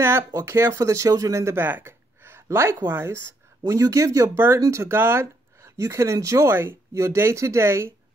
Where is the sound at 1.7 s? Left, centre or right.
Right.